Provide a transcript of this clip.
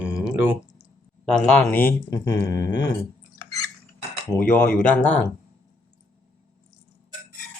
ดู ด้านล่างนี้ หมูยออยู่ด้านล่าง